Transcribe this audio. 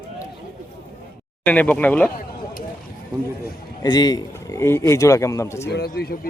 এই বকনাগুলো, এই যে এই জোড়া কেমন দাম চাচ্ছিলেন?